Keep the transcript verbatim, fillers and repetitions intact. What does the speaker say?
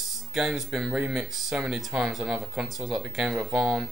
This game's been remixed so many times on other consoles like the Game Boy Advance.